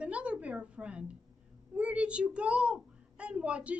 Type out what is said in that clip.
Another bear friend. Where did you go? And what did